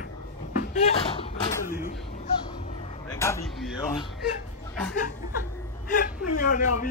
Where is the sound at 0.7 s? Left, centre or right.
Centre.